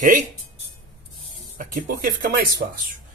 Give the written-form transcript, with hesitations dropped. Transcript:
Ok? Aqui porque fica mais fácil.